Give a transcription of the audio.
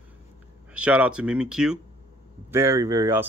Shout out to Mimikyu. Very, very awesome.